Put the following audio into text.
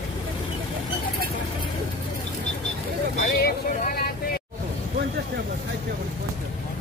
50 টাকা, 60 টাকা, 50।